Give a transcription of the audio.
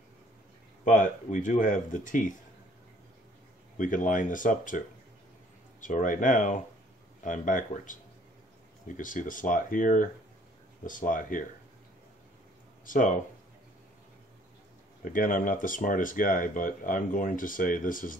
But we do have the teeth we can line this up to. So right now, I'm backwards. You can see the slot here, the slot here. So, again, I'm not the smartest guy, but I'm going to say this is